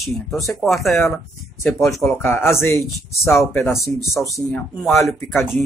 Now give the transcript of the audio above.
Então você corta ela, você pode colocar azeite, sal, pedacinho de salsinha, um alho picadinho.